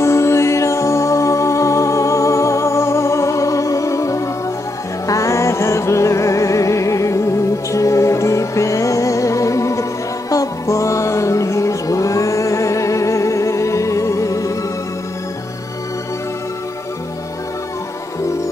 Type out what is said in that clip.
It all, I have learned to depend upon His word.